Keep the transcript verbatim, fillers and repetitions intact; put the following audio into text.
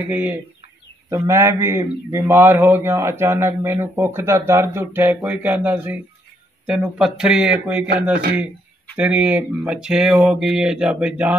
गई है। तो मैं भी बीमार हो गया। अचानक मैनू कुख का दर्द उठा। कोई कहता सी तैनू पत्थरी है, कोई कहता सी तेरी मच्छे हो गई है या भाई जान।